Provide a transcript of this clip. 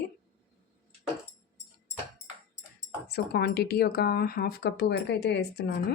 So quantity ఒక half cup వరకు అయితే వేస్తున్నాను.